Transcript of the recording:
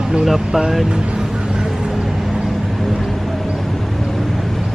28.